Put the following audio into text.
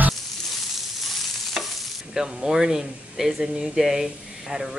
Good morning. There's a new day. I had a